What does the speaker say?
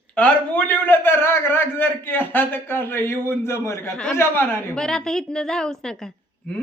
अरे बोलिवलं तर राग राग जर केला तर कसं येऊन जमल का तुझ्या मनाने? बरं, आता इथनं जाऊच नका. हं?